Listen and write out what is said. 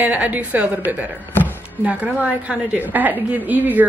And I do feel a little bit better. Not gonna lie, I kind of do. I had to give Evie Girl